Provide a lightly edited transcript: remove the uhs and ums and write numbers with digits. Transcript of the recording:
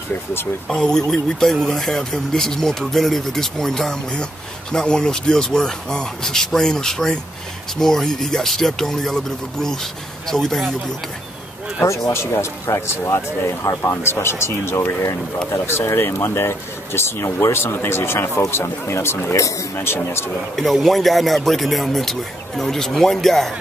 Here for this week? We think we're going to have him. This is more preventative at this point in time with him. It's not one of those deals where it's a sprain or strain. It's more he got stepped on, he got a little bit of a bruise. So we think he'll be okay. Coach, I watched you guys practice a lot today and harp on the special teams over here, and you brought that up Saturday and Monday. Just, you know, what are some of the things that you're trying to focus on to clean up some of the errors you mentioned yesterday? You know, one guy not breaking down mentally. You know, just one guy.